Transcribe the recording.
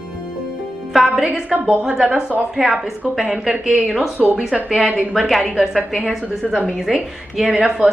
Fabric इसका बहुत ज़्यादा सॉफ्ट है, आप इसको पहन करके सो भी सकते हैं, दिन भर कैरी कर सकते हैं। So this is amazing. ये है मेरा फर्स्ट।